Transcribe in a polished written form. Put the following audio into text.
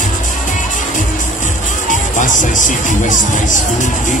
Pasay City West High School.